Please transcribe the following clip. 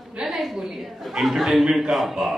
पूरा लाइफ बोलिए। एंटरटेनमेंट का बाप।